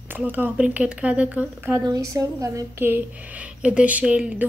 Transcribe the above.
Colocar os brinquedos cada um em seu lugar, né? Porque eu deixei ele